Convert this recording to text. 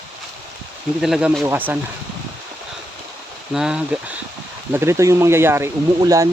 Hindi talaga maiwasan na ganito yung mangyayari. Umuulan.